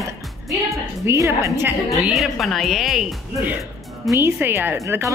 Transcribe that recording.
வீரப்பன். ச்சே, வீரப்பனா? ஏய் மீசையா?